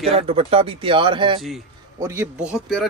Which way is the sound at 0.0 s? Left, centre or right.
Centre.